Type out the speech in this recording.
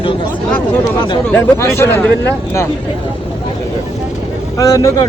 দেন 3200 দেন, দিবেন না? না।